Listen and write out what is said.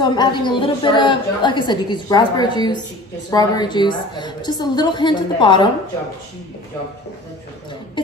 So I'm adding a little bit of, like I said, you can use raspberry juice, strawberry juice, just a little hint at the bottom.